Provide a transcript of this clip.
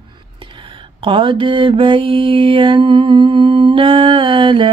قد بينا.